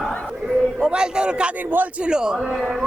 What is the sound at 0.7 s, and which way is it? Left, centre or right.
Speech, centre.